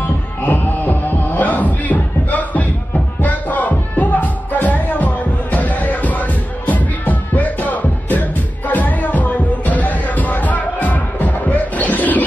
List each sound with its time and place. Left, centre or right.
0.4 s music: left